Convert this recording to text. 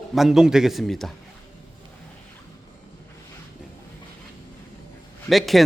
만동 되겠습니다. 맥캔.